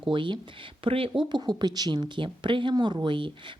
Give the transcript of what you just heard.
При опуху печінки, при геморої,